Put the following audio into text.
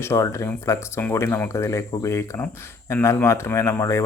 Shouldering ഫ്ലക്സും കൂടി നമുക്കിതിലേക്ക് ഉപയോഗിക്കണം. എന്നാൽ മാത്രമേ നമ്മുടെ